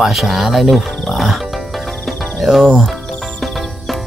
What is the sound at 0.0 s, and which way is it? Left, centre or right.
Speech, centre.